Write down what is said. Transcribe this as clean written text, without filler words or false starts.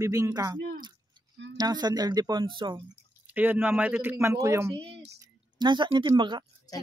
Bibingka ng San Ildefonso. Ayun, mamaya titikman ko yung nasa niya timbaga.